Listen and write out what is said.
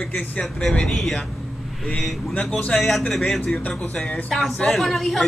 Que se atrevería. Una cosa es atreverse y otra cosa es hacerlo. Tampoco No dijo.